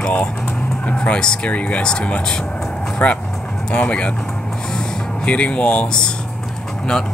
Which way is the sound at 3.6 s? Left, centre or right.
Left.